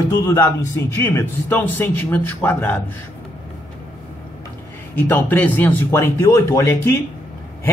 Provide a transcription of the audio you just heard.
Tudo dado em centímetros, então centímetros quadrados. Então, 348, olha aqui,